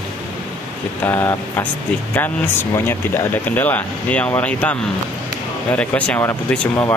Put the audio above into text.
Kita pastikan semuanya tidak ada kendala. Ini yang warna hitam. Request yang warna putih cuma.